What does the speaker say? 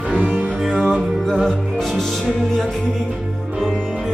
운명인가 시실리아 킹.